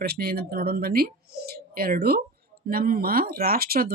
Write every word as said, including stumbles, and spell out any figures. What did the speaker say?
ಪ್ರಶ್ನೆ ಏನಂತ ನೋಡೋಣ ಬನ್ನಿ. ಎರಡು, ನಮ್ಮ ರಾಷ್ಟ್ರದ.